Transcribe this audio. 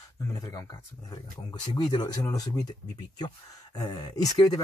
Non me ne frega un cazzo, me ne frega. Comunque seguitelo, se non lo seguite vi picchio. Iscrivetevi.